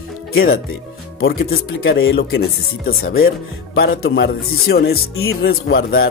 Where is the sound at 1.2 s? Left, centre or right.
Left.